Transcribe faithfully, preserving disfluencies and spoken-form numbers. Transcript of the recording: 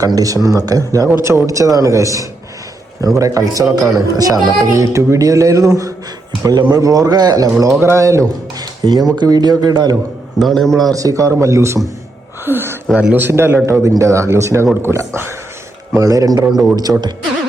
Condition എന്നൊക്കെ. ഞാൻ കുറച്ച് ഓടിച്ചതാണ് ഗൈസ്. ഞാൻ കുറേ കളിച്ചതൊക്കെയാണ്. പക്ഷെ അന്നത്തെ യൂട്യൂബ് വീഡിയോ അല്ലായിരുന്നു. ഇപ്പോൾ നമ്മൾ ബ്ലോഗർ അല്ല, വ്ളോഗറായാലോ. ഇനി നമുക്ക് വീഡിയോ ഒക്കെ ഇടാലോ. ഇതാണ് നമ്മൾ R C car മല്ലൂസും. അല്ലൂസിന്റെ അല്ല കേട്ടോ, ഇതിന്റെ. അല്ലൂസിനെ കൊടുക്കൂല. മകളെ രണ്ട് റൗണ്ട് ഓടിച്ചോട്ടെ.